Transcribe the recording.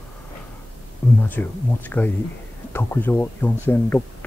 うな重持ち帰り特上4600。